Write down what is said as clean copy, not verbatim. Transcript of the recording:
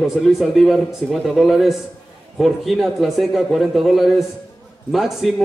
José Luis Saldívar, 50 dólares. Georgina Tlaseca, 40 dólares. Máximo.